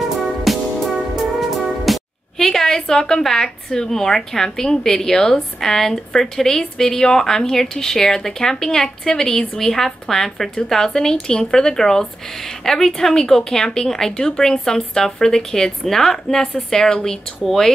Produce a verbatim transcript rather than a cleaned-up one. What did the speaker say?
Hey guys, welcome back to more camping videos, and for today's video I'm here to share the camping activities we have planned for two thousand eighteen for the girls. Every time we go camping, I do bring some stuff for the kids, not necessarily toys.